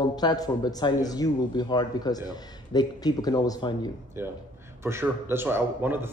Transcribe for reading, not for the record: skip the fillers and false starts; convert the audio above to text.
Platform, but silence you will be hard because people can always find you. Yeah, for sure. That's why one of the